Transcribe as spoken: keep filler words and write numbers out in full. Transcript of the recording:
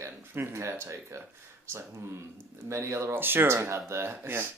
From the caretaker. It's like, hmm, many other options Sure. you had there. Yeah.